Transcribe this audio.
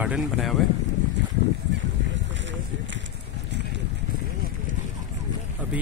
Garden बनाया हुआ है। अभी।